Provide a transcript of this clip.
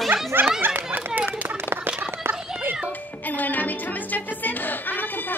And when I meet Thomas Jefferson, I'm a.